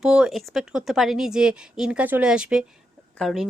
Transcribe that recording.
Expect করতে পারিনি যে ইনকা চলে আসবে, কারণ।